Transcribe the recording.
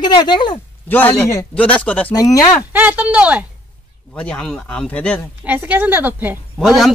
किधर है, देख ले। जो है, खाली है। जो 10 को, 10 को। नहीं है। हैं, तुम दो है। भौजी, हम फिर दे दें। ऐसे कैसे दे दो फिर? भौजी, हम